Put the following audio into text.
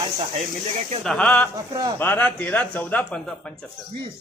है मिलेगा क्या? 10, 12, 13, 14, 15, 75.